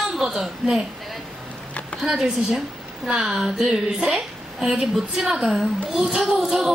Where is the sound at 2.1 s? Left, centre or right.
Centre.